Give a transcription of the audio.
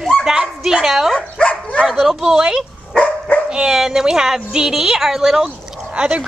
That's Dino, our little boy. And then we have Dee Dee, our little other.